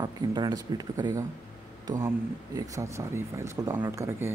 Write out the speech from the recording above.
आपकी internet speed पे करेगा। तो हम एक साथ सारी फाइल्स को डाउनलोड करके।